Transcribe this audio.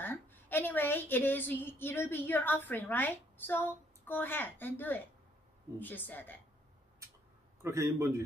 Anyway, it'll be your offering, right? So go ahead and do it. She said that. 그렇게 인본주의.